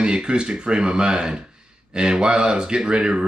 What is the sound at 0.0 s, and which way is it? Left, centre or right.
Speech, right.